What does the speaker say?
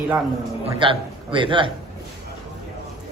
ราชดำเนิน เหมือนกัน เวทเท่าไหร่